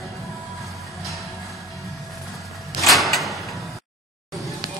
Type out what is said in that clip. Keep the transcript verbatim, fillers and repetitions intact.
(no speech)